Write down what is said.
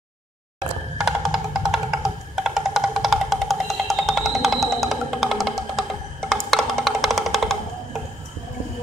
(no speech)